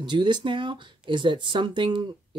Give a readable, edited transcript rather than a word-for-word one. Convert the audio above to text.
Do this now is that something